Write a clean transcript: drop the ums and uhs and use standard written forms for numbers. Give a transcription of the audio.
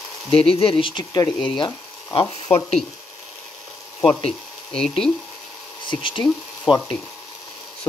There is a restricted area of 40, 40, 80, 60, 40. So